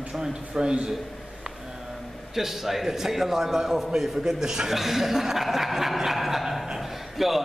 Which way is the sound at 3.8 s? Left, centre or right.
Centre.